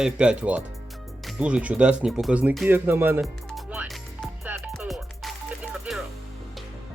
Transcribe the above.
5 Вт. Дуже чудесні показники, як на мене. 1, 7, 4, 0.